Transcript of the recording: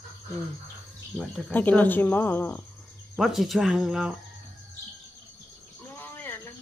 Ừ. Ta cái nó chỉ mò là. Mò chỉ cho hàng lo.